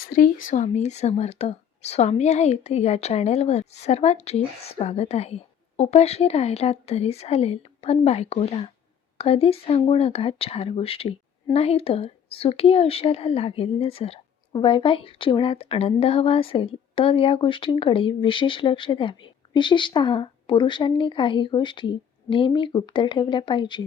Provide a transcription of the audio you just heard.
श्री स्वामी समर्थ. स्वामी आहेत या चॅनेलवर सर्वांचे स्वागत आहे. उपाशी राहिलात तरी चालेल, पण बायकोला कधीच सांगू नका चार गोष्टी, नाहीतर सुखी आयुष्याला लागेल नजर. वैवाहिक जीवनात आनंद हवा असेल तर या गोष्टींकडे विशेष लक्ष द्यावे. विशेषतः पुरुषांनी काही गोष्टी नेहमी गुप्त ठेवल्या पाहिजेत.